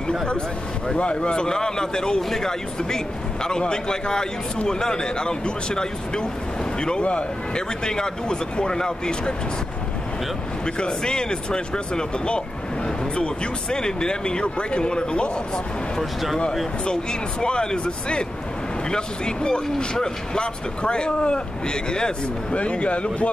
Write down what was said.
New person. Right. So now I'm not that old nigga I used to be. I don't think like how I used to or none of that. I don't do the shit I used to do. You know? Right. Everything I do is according out these scriptures. Yeah. Because sin is transgressing of the law. So if you sinning, then that means you're breaking one of the laws. First John 3. So eating swine is a sin. You're not supposed to eat pork, shrimp, lobster, crab. What? Yeah, yes. Man, you got them.